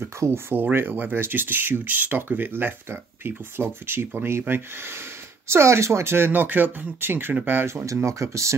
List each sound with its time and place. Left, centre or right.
0.0 s speech: right